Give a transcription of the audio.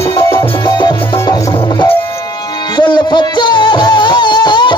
زلف چہرے۔